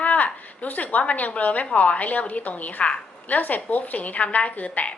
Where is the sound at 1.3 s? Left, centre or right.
Left.